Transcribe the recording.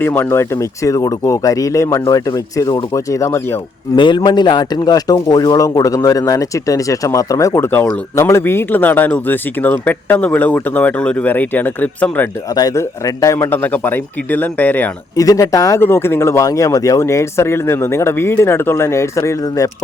മണ്ണുമായിട്ട് mix ചെയ്ത് കൊടുക്കുകയോ കരിയിലയും മണ്ണുമായിട്ട് mix ചെയ്ത് കൊടുക്കുകയോ ചെയ്താൽ മതിയാവും. മേൽമണ്ണിൽ ആട്ടിൻകാഷ്ടവും കോഴിവളവും കൊടുക്കുന്നവർ നനച്ചിട്ടതിന് ശേഷം മാത്രമേ കൊടുക്കാവുള്ളൂ. നമ്മൾ വീട്ടിൽ നടാൻ ഉദ്ദേശിക്കുന്നതും പെട്ടെന്ന് വിളവ് കിട്ടുന്നതായിട്ടുള്ള ഒരു വെറൈറ്റിയാണ് ക്രിപ്സം റെഡ്, അതായത് റെഡ് ഡയമണ്ട് എന്നൊക്കെ പറയും. കിടിലൻ പേരയാണ്. ഇതിന്റെ ടാഗ് നോക്കി നിങ്ങൾ വാങ്ങിയാൽ മതിയാവും. നേഴ്സറിയിൽ നിന്ന്, നിങ്ങളുടെ വീടിനടുത്തുള്ള നേഴ്സറിയിൽ നിന്ന് എപ്പോൾ